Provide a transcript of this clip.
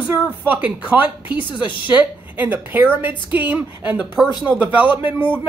Fucking cunt pieces of shit in the pyramid scheme and the personal development movement.